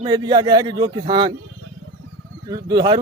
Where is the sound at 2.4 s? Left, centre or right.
Centre.